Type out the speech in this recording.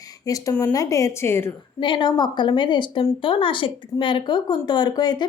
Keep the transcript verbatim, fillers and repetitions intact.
ఇష్టమున్న dare చేయరు. నేను మొక్కల మీద ఇష్టంతో నా శక్తి మేరకు కొంతవరకు అయితే.